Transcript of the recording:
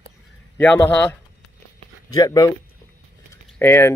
Yamaha Jetboat, and